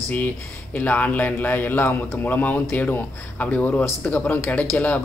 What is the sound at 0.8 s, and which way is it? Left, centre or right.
Speech, left.